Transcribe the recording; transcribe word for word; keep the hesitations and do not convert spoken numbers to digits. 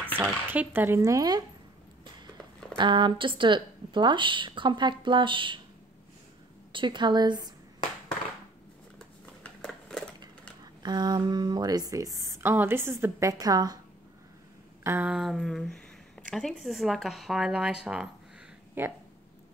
So I keep that in there. Um, just a blush, compact blush, two colors. Um, what is this? Oh, this is the Becca. Um, I think this is like a highlighter. Yep.